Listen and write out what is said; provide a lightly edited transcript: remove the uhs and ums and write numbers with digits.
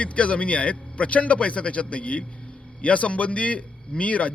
इतक्या जमिनी आहेत, प्रचंड पैसा त्याच्यातनं येईल. यासंबंधी मी राज्य